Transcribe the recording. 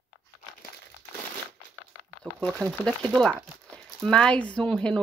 Tô colocando tudo aqui do lado. Mais um